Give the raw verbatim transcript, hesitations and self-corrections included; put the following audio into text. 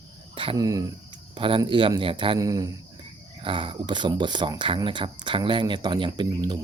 ท่านพระท่านเอื้อมเนี่ยท่าน อุปสมบทสองครั้งนะครับ ครั้งแรกเนี่ยตอนยังเป็นหนุ่ม